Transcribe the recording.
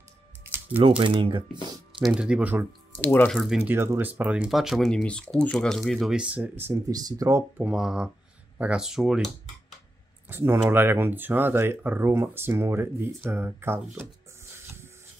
L'opening, mentre tipo ora c'ho il ventilatore sparato in faccia, quindi mi scuso caso che dovesse sentirsi troppo, ma ragazzuoli, non ho l'aria condizionata e a Roma si muore di caldo.